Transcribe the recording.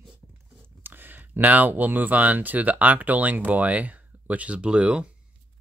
Now we'll move on to the Octoling Boy, which is blue.